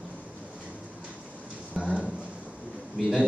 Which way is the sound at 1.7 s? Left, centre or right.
Right.